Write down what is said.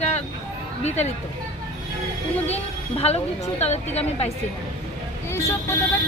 বিতাড়িত, কোনোদিন ভালো কিছু তাদের থেকে আমি পাইছি না। এইসব কথাবার্তা।